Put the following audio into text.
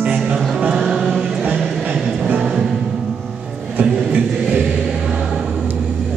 Sẽ không tới tay.